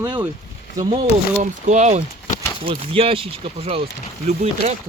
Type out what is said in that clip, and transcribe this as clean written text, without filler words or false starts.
Замовили, ми вам склали. От з ящичка, пожалуйста, любий трактор.